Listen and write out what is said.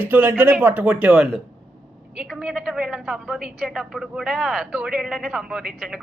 క్రైస్తవులు అంటేనే పొట్ట కొట్టేవాళ్ళు. ఇక మీదట వీళ్ళని సంబోధించేటప్పుడు కూడా తోడేళ్ళనే సంబోధించండి.